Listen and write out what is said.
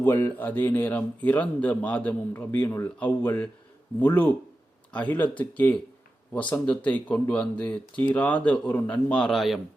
அதே நேரம் இறந்த மாதமும் ரபீஉல் அவ்வல் முழு அகிலத்துக்கே வசந்தத்தை கொண்டு வந்து தீராத ஒரு நன்மாராயம்.